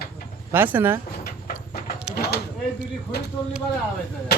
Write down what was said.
বাসে না। এই দুটি খুঁড়ি তুললি পারে।